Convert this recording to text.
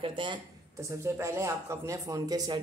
करते हैं। तो सबसे पहले आपको अपने फ़ोन के सेट।